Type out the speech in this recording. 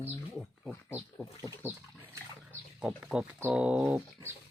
อบอบอบอบอบอบ กบกบกบ.